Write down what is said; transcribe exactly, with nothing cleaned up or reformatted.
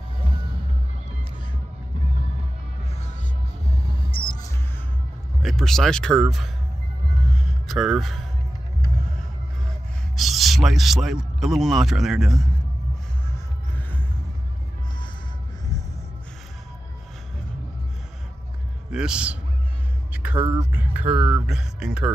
A precise curve, curve, slight, slight, a little notch right there, done. This is curved, curved, and curved.